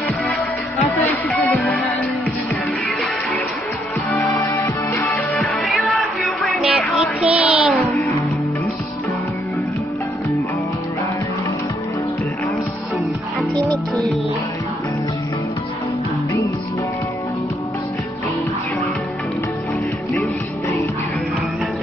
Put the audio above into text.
Asa yung siguro mga ano. They're eating. Ate Mickey.